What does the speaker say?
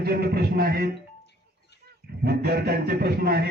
प्रश्न आहेत, विद्यार्थ्यांचे प्रश्न आहेत.